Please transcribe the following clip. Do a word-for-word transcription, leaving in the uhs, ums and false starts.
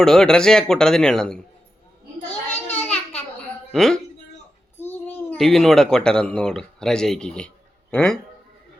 ನೋಡು, ರಜೆ ಯಾಕೆ ಕೊಟ್ಟಾರ ಅದನ್ನ ಹೇಳು ನನಗೆ. ಹ್ಞೂ, ಟಿ ವಿ ನೋಡಕ್ಕೆ ಕೊಟ್ಟಾರಂತ ನೋಡು ರಜೆ ಈಕಿಗೆ. ಹಾಂ.